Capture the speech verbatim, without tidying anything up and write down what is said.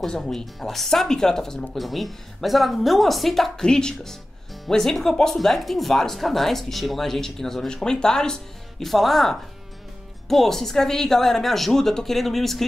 Coisa ruim. Ela sabe que ela tá fazendo uma coisa ruim, mas ela não aceita críticas. Um exemplo que eu posso dar é que tem vários canais que chegam na gente aqui na zona de comentários e falam: ah, pô, se inscreve aí, galera, me ajuda, tô querendo mil inscritos.